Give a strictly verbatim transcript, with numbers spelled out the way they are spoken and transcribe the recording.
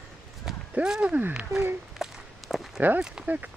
Так. Так, так.